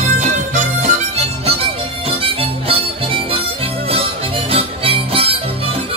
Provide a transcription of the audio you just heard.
(no speech)